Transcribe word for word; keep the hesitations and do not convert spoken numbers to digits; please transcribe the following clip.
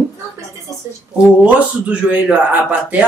Não, precisa ter exercício de O osso do joelho, a, a patela,